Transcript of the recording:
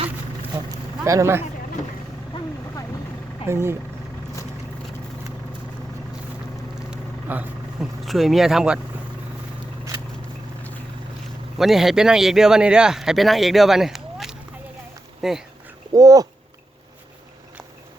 แป๊บนึงมา ไม่มี อ่ะ ช่วยเมียทำก่อน วันนี้ให้เป็นนางเอกเด้อวันนี้เด้อให้เป็นนางเอกเด้อวันนี้ นี่โอ้